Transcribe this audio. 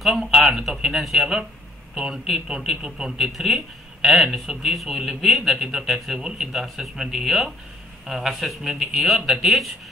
Income earned the financial year 2022-23, and so this will be, that is the taxable in the assessment year, that is.